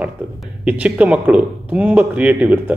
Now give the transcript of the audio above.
ಮಾಡ್ತದೆ. ಈ ಚಿಕ್ಕ ಮಕ್ಕಳು ತುಂಬ ಕ್ರಿಯೇಟಿವ್ ಇರ್ತಾರೆ.